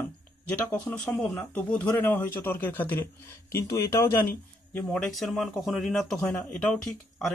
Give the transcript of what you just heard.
যেটা কখনো সম্ভব না, তবুও ধরে নেওয়া হয়েছে তর্কের খাতিরে। কিন্তু এটাও জানি যে মড এক্সের মান কখনো ঋণাত্মক হয় না, এটাও ঠিক। আর